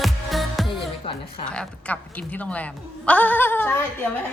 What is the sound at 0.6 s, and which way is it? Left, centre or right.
Music, centre.